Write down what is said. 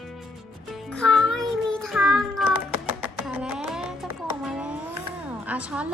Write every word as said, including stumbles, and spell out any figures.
เขาไม่มีทางออก มาแล้วเจ้าโกมาแล้วอ่ะช้อน。